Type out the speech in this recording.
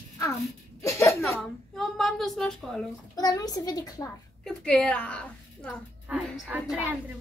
Am. Nu am. Eu m-am dus la școală. Bă, dar nu mi se vede clar. Cât că era. Da. Hai, a treia întrebare.